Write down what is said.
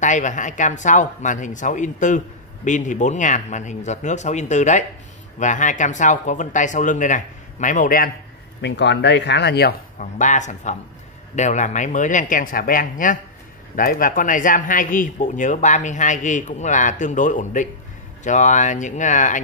Tay và hai cam sau, màn hình 6 inch 4, pin thì 4.000, màn hình giọt nước 6 inch 4 đấy. Và hai cam sau có vân tay sau lưng đây này, máy màu đen. Mình còn đây khá là nhiều, khoảng 3 sản phẩm đều là máy mới leng keng xả beng nhá. Đấy, và con này RAM 2GB, bộ nhớ 32GB cũng là tương đối ổn định cho những anh.